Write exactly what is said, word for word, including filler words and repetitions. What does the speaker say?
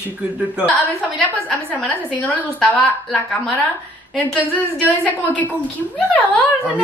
A mi familia, pues a mis hermanas así no les gustaba la cámara. Entonces yo decía como que, ¿con quién voy a grabar? O sea,